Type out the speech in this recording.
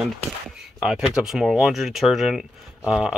I picked up some more laundry detergent. I